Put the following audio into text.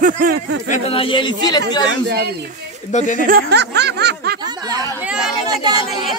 Esta Nayeli sí le tira. No tiene.